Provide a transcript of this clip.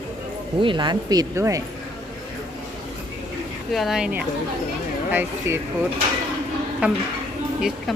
อุ้ยร้านปิดด้วย คืออะไรเนี่ย Thai street food come this come.